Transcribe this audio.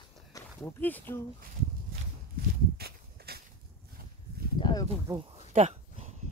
Wo bist du? Da irgendwo. Da.